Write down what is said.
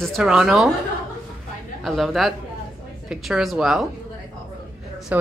This is Toronto. I love that picture as well. So